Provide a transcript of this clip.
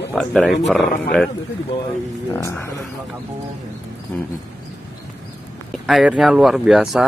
Pak driver. Nah. Airnya luar biasa.